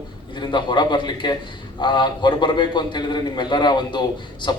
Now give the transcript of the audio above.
ಇದರಿಂದ ಹೊರ ಬರಲಿಕ್ಕೆ, ಹೊರ ಬರಬೇಕು ಅಂತ ಹೇಳಿದ್ರೆ ನಿಮ್ಮೆಲ್ಲರ ಒಂದು.